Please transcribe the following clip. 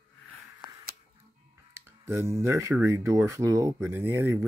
The nursery door flew open, and Annie